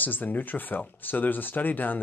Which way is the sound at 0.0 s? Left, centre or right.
Left.